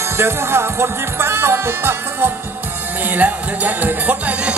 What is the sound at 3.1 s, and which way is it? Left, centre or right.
Music, right.